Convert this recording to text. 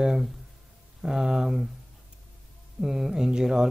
NGL.